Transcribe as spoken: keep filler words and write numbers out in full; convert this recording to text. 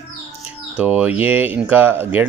तो ये इनका गेट।